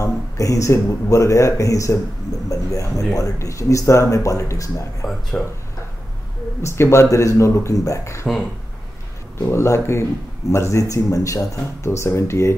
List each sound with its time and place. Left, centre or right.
0.0 s speech: left
5.3 s speech: centre
6.6 s speech: left
9.4 s speech: left